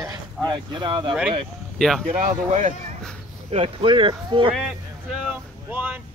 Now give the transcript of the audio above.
All right, get out of that way. Yeah. Get out of the way. Yeah, clear. 4. 3, 2, 1.